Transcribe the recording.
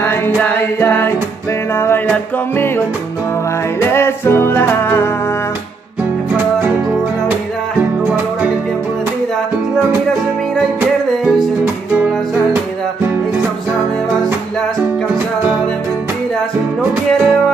Ay, ay, ay, ven a bailar conmigo, tú no bailes sola. Enfadada con toda la vida, no valora que el tiempo decida. Si la mira, se mira y pierde el sentido la salida. Exhausta de vacilas, cansada de mentiras, no quiere.